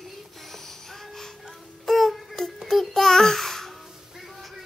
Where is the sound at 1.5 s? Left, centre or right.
Centre.